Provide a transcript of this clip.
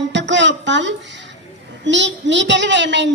అంత కోపం? నీ తెలివి ఏమైంది?